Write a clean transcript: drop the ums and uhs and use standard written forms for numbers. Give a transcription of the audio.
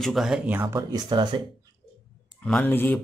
चुका है यहाँ पर इस तरह से। मान लीजिए।